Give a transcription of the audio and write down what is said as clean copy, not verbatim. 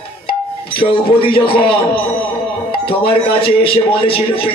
দ্রৌপদী যখন তোমার কাছে এসে বলেছিল।